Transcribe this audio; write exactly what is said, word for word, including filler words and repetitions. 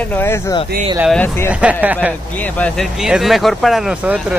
Bueno eso. Sí, la verdad sí, es para, para el cliente, para ser cliente. Es mejor para nosotros.